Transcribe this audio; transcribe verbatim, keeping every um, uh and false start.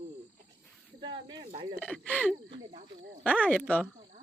그 다음에 말려서. 아, 예뻐.